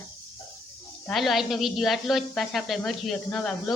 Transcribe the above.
તો હાલો, આજનો વીડિયો આટલો જ. પાછા આપણે મળશું એક નવા બ્લોગ.